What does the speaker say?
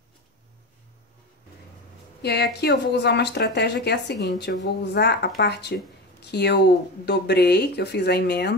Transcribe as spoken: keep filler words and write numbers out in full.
E aí aqui eu vou usar uma estratégia que é a seguinte, eu vou usar a parte que eu dobrei, que eu fiz a emenda.